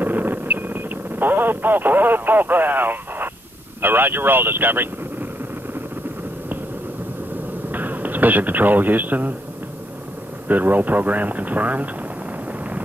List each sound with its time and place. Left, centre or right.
0.0 s radio: right
3.8 s speech: right
7.7 s speech: right
10.5 s speech: right